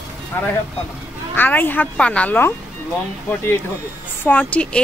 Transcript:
2.5 হাত পানা। 2.5 হাত পানা, লং? লং 48 হবে। 48।